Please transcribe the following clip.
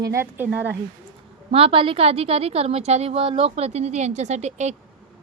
घेण्यात येणार आहे. महापालिका अधिकारी, कर्मचारी व लोकप्रतिनिधी यांच्यासाठी एक.